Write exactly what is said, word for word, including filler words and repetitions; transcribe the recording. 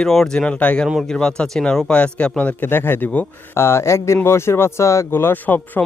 Original tiger মুরগির বাচ্চা চেনার উপায় আজকে আপনাদেরকে দেখাই দিব। একদিন বয়সের বাচ্চাগুলো সব সময়।